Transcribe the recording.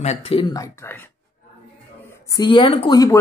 Methane nitrile. CN को ही बोला।